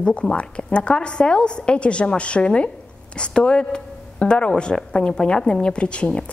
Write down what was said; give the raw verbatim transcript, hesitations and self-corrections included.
Market. На Car Sales эти же машины стоят дороже по непонятной мне причине.